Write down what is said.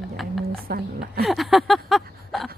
ยายมือสั่นละ